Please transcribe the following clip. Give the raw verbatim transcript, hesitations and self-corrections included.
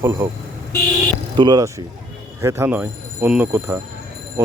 হোক। তুলারাশি, হেথা নয় অন্য কোথা।